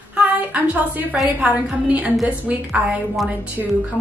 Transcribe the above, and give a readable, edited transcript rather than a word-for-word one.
Hi, I'm Chelsea of Friday Pattern Company, and this week I wanted to come